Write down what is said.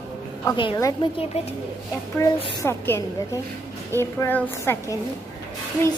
Okay, let me keep it April 2nd, okay? April 2nd. Please.